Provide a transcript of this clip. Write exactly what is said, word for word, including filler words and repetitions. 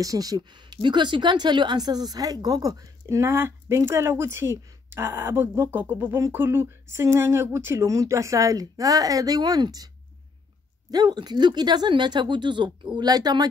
Relationship, because you can't tell your ancestors, "Hayi gogo, na bengicela ukuthi abogogo, bomkhulu, sincenge ukuthi lo muntu ahlale." Uh, they won't. They, look, it doesn't matter ukuthi uzolayita.